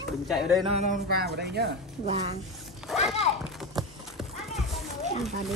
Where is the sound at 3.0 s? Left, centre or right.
Centre.